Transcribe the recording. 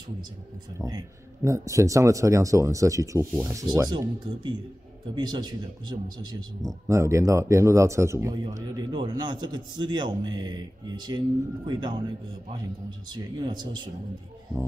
处理这个部分。那损伤的车辆是我们社区住户还是外？不是，是我们隔壁社区的，不是我们社区的住户。那有联络到车主吗？有联络了。那这个资料我们也先汇到那个保险公司去，因为有车损的问题。